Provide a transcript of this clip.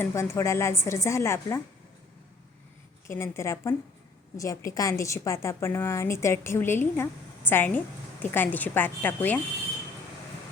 पण थोडा लालसर झाला आपला की नंतर आपण जी आपली कांद्याची पात आपण नितळत ठेवलेली ना चाळणीत, ती कांद्याची पात टाकूया.